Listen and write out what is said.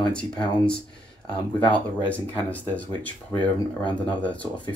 £90 without the resin canisters, which probably around another sort of